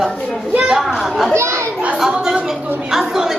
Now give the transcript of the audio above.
Так, а сонечко.